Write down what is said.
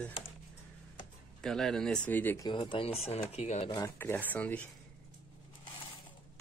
Galera, nesse vídeo aqui eu vou estar iniciando aqui, galera, uma criação de